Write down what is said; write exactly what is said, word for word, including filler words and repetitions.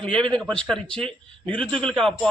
ఏ విధంగా పరిష్కరించి నిరుద్యోగులకి ఆ.